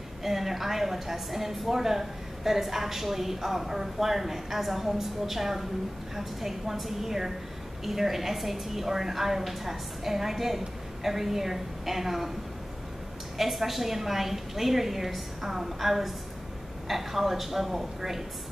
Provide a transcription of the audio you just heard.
And then their IOWA test. And in Florida, that is actually a requirement. As a homeschool child, you have to take once a year either an SAT or an IOWA test. And I did every year. And especially in my later years, I was at college level grades.